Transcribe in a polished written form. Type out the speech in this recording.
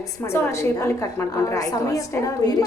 So ಆ ಶೇಪಲ್ಲಿ cut ಮಾಡ್ಕೊಂಡ್ರೆ ಆಯಿತು. ಸಮಯ ಕೂಡ.